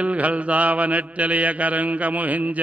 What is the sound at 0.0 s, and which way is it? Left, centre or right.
Mantra, right.